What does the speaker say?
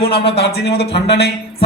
আমরা দার্জিলিংয়ের মতো ঠান্ডা নেই।